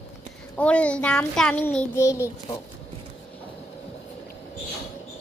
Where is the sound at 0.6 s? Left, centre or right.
Centre.